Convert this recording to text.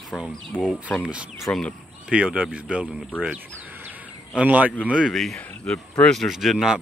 From the POWs building the bridge. Unlike the movie, the prisoners did not